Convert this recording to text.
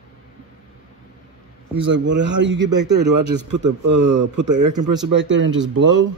He's like, well, how do you get back there? Do I just put the air compressor back there and just blow?